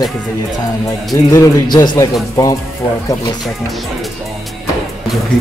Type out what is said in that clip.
Seconds of your time, like literally just like a bump for a couple of seconds.